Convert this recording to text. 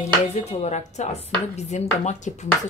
Lezzet olarak da aslında bizim damak yapımıza